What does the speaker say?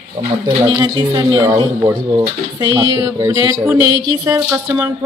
ତ ମୋତେ ଲାଗୁଛି ନିହାତି ସାର୍, ନିହାତି। ଆହୁରି ବଢ଼ିବ ସେଇ ମାର୍କେଟ ପ୍ରାଇସ୍ ହିସାବରେ। ରେଟ୍କୁ ନେଇକି ସାର୍ କଷ୍ଟମରଙ୍କୁ।